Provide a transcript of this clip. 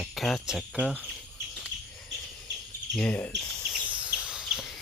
ചക്ക ചക്ക. യെസ്.